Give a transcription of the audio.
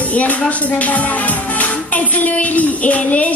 Et elle mange la banane. Elle c'est Noélie et elle est